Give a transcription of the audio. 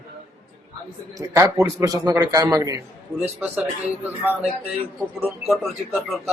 काय पोलीस प्रशासनाकडे काय मागणी आहे? पोलीस प्रशासनाची एकच मागणी आहे की ते पकडून कठोरची कठोर.